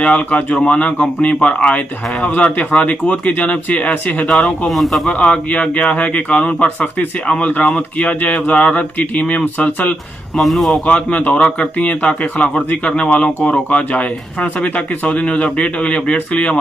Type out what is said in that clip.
रियाल का जुर्माना कंपनी पर आयद है। वज़ारत अफरादी कुव्वत की जानिब से ऐसे इदारों को मुंतबह किया गया है कि कानून पर सख्ती से अमल दरामद किया जाए। वज़ारत की टीमें मुसलसल ममनू औकात में दौरा करती हैं ताकि खिलाफ वर्जी करने वालों को रोका जाए। फ्रेंड्स, अभी तक की Saudi news update. अगली अपडेट्स के लिए।